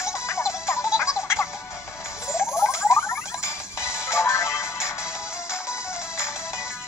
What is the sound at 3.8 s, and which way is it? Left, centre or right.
Music, left.